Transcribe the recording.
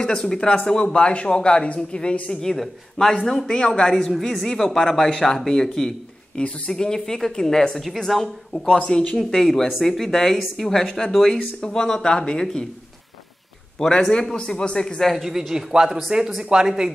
Da subtração eu baixo o algarismo que vem em seguida, mas não tem algarismo visível para baixar bem aqui. Isso significa que nessa divisão o quociente inteiro é 110 e o resto é 2, eu vou anotar bem aqui. Por exemplo, se você quiser dividir 442